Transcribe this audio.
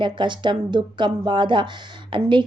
కష్టం, దుఃఖం, బాధ అన్నీ.